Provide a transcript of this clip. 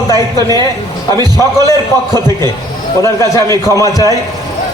দায়িত্ব নিয়ে আমি সকলের পক্ষ থেকে ওনার কাছে আমি ক্ষমা চাই।